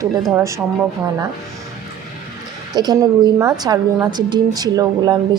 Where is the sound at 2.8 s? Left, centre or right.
Centre.